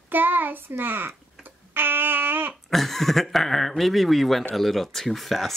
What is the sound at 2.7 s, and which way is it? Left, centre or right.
Speech, centre.